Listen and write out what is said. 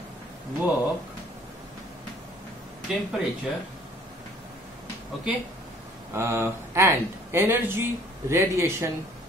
Work, temperature, okay, and energy radiation.